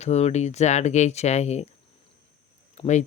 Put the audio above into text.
थोडी जाड घ्यायची आहे.